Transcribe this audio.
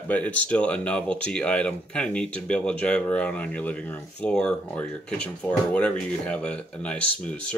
But it's still a novelty item. Kind of neat to be able to drive around on your living room floor or your kitchen floor or whatever you have a nice smooth surface.